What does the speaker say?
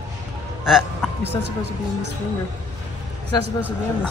It's not supposed to be on this finger. It's not supposed to be on this.